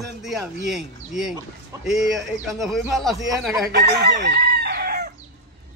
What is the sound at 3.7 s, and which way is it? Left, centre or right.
Chicken, right.